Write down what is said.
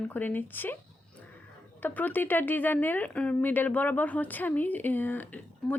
করে নিচ্ছি। তো প্রতিটা ডিজাইনের মিডল বরাবর হচ্ছে আমি।